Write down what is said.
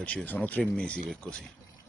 Sono 3 mesi che è così.